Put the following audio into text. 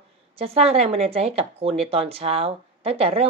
จะสร้างแรงบันดาลใจให้กับคุณในตอนเช้า ตั้งแต่เริ่ม